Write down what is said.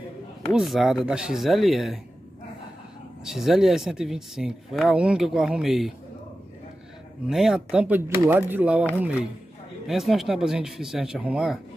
Usada da XLR. XLR 125. Foi a única que eu arrumei. Nem a tampa do lado de lá eu arrumei. Pensa nas tampas difíceis a gente arrumar.